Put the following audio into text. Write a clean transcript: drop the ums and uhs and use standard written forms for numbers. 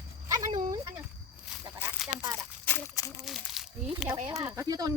อันมันนู้นอันยัง จำปาดะ จำปาดะ นี่เดี๋ยวไปว่า ก็ที่ต้น